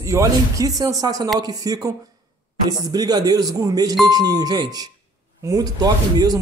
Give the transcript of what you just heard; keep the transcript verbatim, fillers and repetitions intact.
E olhem que sensacional que ficam esses brigadeiros gourmet de leite ninho, gente. Muito top mesmo.